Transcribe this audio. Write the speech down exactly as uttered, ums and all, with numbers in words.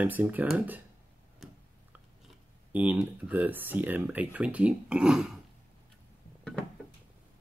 SIM card in the C M eight twenty.